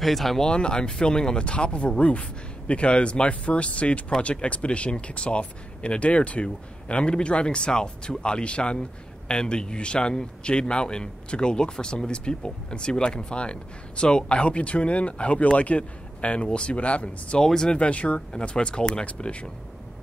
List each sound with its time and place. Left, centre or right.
0.0 s speech: centre
0.4 s a man's voice: left
17.4 s speech: centre
17.7 s a man's voice: left